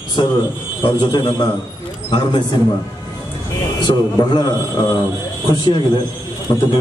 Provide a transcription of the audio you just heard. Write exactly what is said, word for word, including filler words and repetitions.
Sir ಅವ್ರ ಜೊತೆ ನನ್ನ ಆರನೇ ಸಿನಿಮಾ. ಸೊ ಬಹಳ ಆ, ಖುಷಿಯಾಗಿದೆ. ಮತ್ತು.